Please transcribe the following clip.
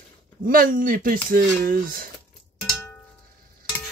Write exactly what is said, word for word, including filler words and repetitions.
Manly pieces.